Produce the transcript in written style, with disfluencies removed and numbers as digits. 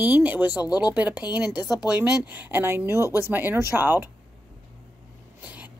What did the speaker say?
It was a little bit of pain and disappointment, and I knew it was my inner child.